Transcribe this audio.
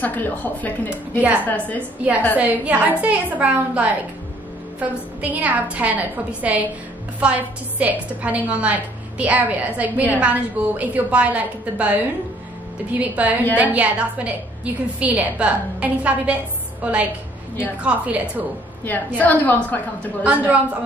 Like a little hot flick and it disperses. Yeah, so yeah, I'd say it's around like, if I was thinking out of 10, I'd probably say 5 to 6, depending on like the area. It's like really manageable. If you're by like the bone, the pubic bone, then yeah, that's when you can feel it. But any flabby bits or like you can't feel it at all. Yeah. So underarm's quite comfortable, isn't it? Underarms,